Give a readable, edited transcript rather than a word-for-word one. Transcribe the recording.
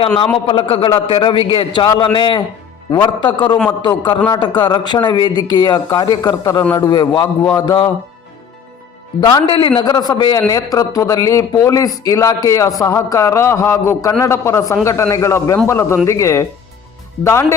ನಾಮಫಲಕಗಳ ತೆರವಿಗೆ ಚಾಲನೆ. ವರ್ತಕರು ಮತ್ತು ಕರ್ನಾಟಕ ರಕ್ಷಣಾ ವೇದಿಕೆಯ ಕಾರ್ಯಕರ್ತರ ನಡುವೆ ವಾಗ್ವಾದ. ದಾಂಡೇಲಿ ನಗರಸಭೆಯ ನೇತೃತ್ವದಲ್ಲಿ ಪೊಲೀಸ್ ಇಲಾಖೆಯ ಸಹಕಾರ ಹಾಗೂ ಕನ್ನಡಪರ ಸಂಘಟನೆಗಳ ಬೆಂಬಲದೊಂದಿಗೆ ದಾಂಡೇಲಿ.